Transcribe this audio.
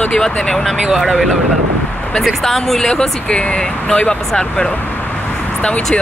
Que iba a tener un amigo árabe, la verdad. Pensé que estaba muy lejos y que no iba a pasar, pero está muy chido.